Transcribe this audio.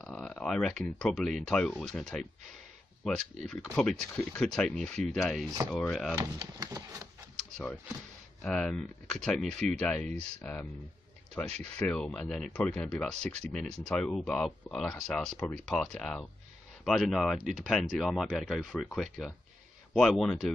I reckon probably in total it's going to take, well, it could take me a few days, or it could take me a few days to actually film, and then it's probably going to be about 60 minutes in total. But like I say, I'll probably part it out. But I don't know, it depends. I might be able to go through it quicker. What I want to do